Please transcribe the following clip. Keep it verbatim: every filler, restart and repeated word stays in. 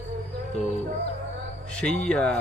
তো সেই।